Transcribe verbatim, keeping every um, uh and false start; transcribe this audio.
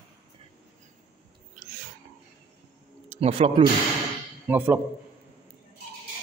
Ngevlog lur, ngevlog.